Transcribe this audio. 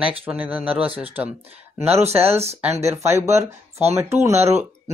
Next one is the nervous system. Nerve cells and their fiber form a two nerve.